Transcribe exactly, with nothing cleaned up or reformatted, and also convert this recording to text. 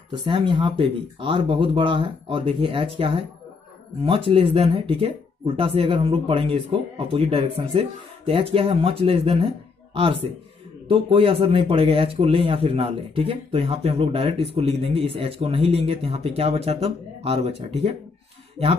तो सेम यहाँ पे भी आर बहुत बड़ा है और देखिए एच क्या है, much less than है, ठीक है। उल्टा से अगर हम लोग पढ़ेंगे इसको अपोजिट डायरेक्शन से, तो एच क्या है, much less than है आर से, तो कोई असर नहीं पड़ेगा एच को लें या फिर ना लें, ठीक है। तो यहाँ पे हम लोग डायरेक्ट इसको लिख देंगे, इस एच को नहीं लेंगे, तो यहाँ पे क्या बचा तब, आर बचा, ठीक है। यहाँ।